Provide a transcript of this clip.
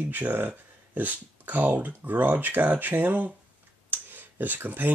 It's called Garage Guy Channel. It's a companion.